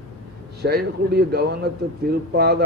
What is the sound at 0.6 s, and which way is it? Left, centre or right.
A man's voice, right.